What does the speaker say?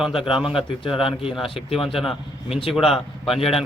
గ్రామంగా తీర్చడానికి నా శక్తి వంచన మించి కూడా పనిచేయడానికి.